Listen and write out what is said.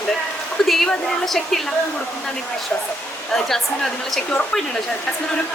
അപ്പോൾ ദൈവം അതിനുള്ള ശക്തി എല്ലാവർക്കും കൊടുക്കുന്നതാണ് എനിക്ക് വിശ്വാസം. ജാസ്മിനും അതിനുള്ള ശക്തി ഉറപ്പായിട്ടുണ്ട്. ജാസ്മിൻ ഒരു